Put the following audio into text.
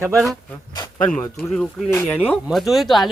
ખબર હે? પણ મજૂરી રોકડી લઈ લેવાની હો. મજૂરી તો.